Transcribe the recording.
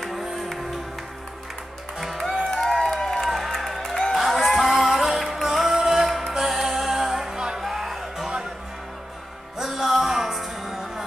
I was caught and brought up there, but lost him.